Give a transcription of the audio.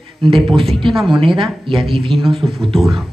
Deposite una moneda y adivino su futuro.